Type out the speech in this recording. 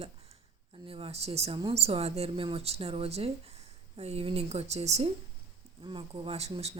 అన్నీ వాష్ చేసాము. సో అదే మేము వచ్చిన రోజే ఈవినింగ్కి వచ్చేసి మాకు వాషింగ్ మిషన్.